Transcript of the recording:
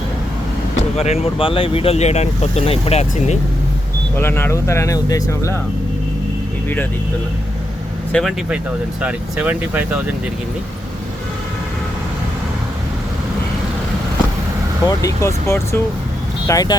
ఒక రెండు మూడు బండ్ల ఈ వీడియోలు చేయడానికి పోతున్నా. ఇప్పుడే వచ్చింది. వాళ్ళని అడుగుతారనే ఉద్దేశంలో ఈ వీడియో తీస్తున్నా. 75,000, సారీ, 75,000 తిరిగింది. Ford eco sports.